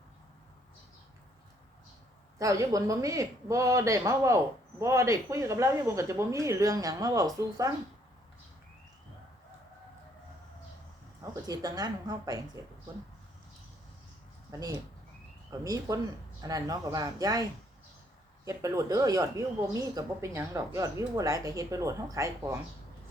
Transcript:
เจ้าอยู่บนบ่มีบ่ได้มาเว้าบ่ได้คุยกับเราอยู่บนก็จะบ่มีเรื่องหยังมาเว้าสู่ฟัง เฮาก็สิเฮ็ดแต่งานของเฮาไปจังซี้ทุกคน บัดนี้ ก็มีคนอันนั้นเนาะก็ว่ายาย เฮ็ดไปโลดเด้อยอดวิวบ่มีก็บ่เป็นหยังดอกยอดวิวบ่หลายก็เฮ็ดไปโลดเฮาขายของ